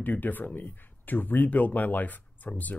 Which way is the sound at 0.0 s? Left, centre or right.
Left.